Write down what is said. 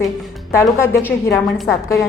तालुकाध्यक्ष हिरामण सातकर.